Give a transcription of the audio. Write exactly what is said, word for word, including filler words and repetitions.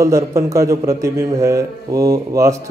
दर्पण का जो प्रतिबिंब है वो वास्तव।